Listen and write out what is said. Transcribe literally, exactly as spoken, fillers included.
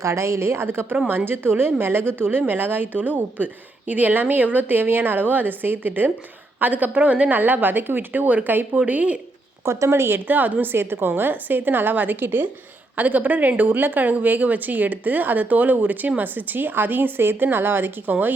கடாயிலே. அதுக்கப்புறம் மஞ்சத்தூள், மிளகுத்தூள், மிளகாய்த்தூள், உப்பு, இது எல்லாமே எவ்வளோ தேவையான அளவோ அதை சேர்த்துட்டு அதுக்கப்புறம் வந்து நல்லா வதக்கி விட்டுட்டு ஒரு கைப்பொடி கொத்தமல்லி எடுத்து அதுவும் சேர்த்துக்கோங்க. சேர்த்து நல்லா வதக்கிட்டு அதுக்கப்புறம் ரெண்டு உருளைக்கிழங்கு வேக வச்சு எடுத்து அதை தோலை உரித்து மசிச்சு அதையும் சேர்த்து நல்லா வதக்கிக்கோங்க.